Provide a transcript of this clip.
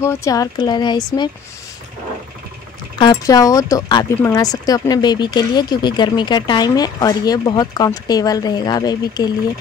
4 colour है इसमें। आप चाहो तो आप भी मंगा सकते हो अपने बेबी के लिए, क्योंकि गर्मी का टाइम है और ये बहुत कंफर्टेबल रहेगा बेबी के लिए।